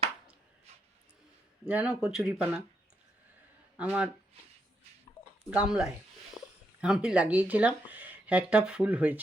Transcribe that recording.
জানো কচুরিপানা আমার গামলায় আমি লাগিয়েছিলাম, একটা ফুল হয়েছে।